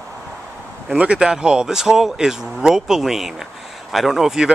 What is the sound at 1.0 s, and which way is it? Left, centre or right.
Speech, centre.